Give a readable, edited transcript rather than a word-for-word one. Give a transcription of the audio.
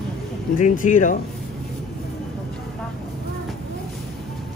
Ntxhi ntxhi đó.